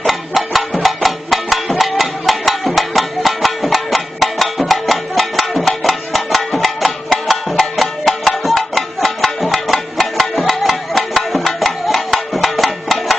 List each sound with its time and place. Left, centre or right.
0.0 s music: centre